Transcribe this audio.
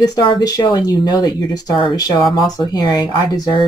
The star of the show, and you know that you're the star of the show. I'm also hearing I deserve